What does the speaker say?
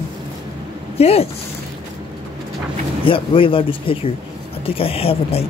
Yes! Yep, really love this picture. I think I have an